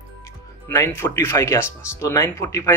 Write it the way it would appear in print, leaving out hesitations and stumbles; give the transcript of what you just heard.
9:45 के आसपास। तो 9:45।